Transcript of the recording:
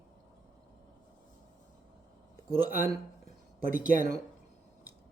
ഖുർആൻ പഠിക്കാനോ.